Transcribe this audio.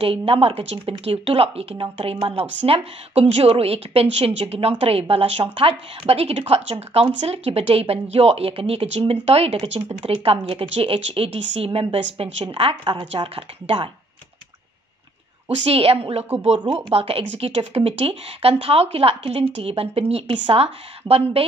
Dei namar ka jing pen kiu tulop ye ki Nong trei man lau snem kumju ru ye ki pension jing ki Nong trei bala shong thaj bat ye ki dekhot jang ka council ki badei ban yo ye ka ni ka jing mentoi da ka jing pen trei kam ye ka JHADC Members Pension Act arajar khat khandai. UCM ula kuburu ba ka Executive Committee kan thau ki la kilinti ban penmi pisa ban be.